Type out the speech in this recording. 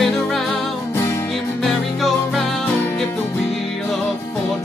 Around, you merry-go-round, give the wheel of fortune.